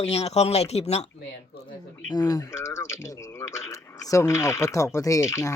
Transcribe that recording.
ຫຍັງ ຂອງໄร่ทิพย์เนาะ แม่น พวกไร่สบิ เออ เออ เขาก็ส่งมาเบิดแล้ว ส่งออกประทอกประเทศนะ